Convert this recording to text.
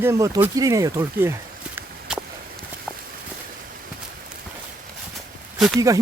이제 뭐 돌길이네요, 돌길. 걷기가.